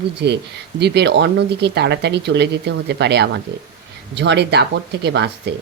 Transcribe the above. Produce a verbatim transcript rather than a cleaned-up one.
বুঝে দ্বীপের অন্যদিকে তাড়াতাড়ি চলে যেতে হতে পারে আমাদের, ঝড়ের দাপট থেকে বাঁচতে।